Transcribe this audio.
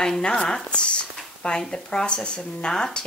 By knots, by the process of knotting.